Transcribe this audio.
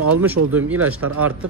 Almış olduğum ilaçlar artık.